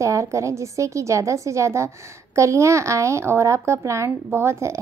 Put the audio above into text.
तैयार करें जिससे कि ज़्यादा से ज़्यादा कलियां आएँ और आपका प्लांट बहुत।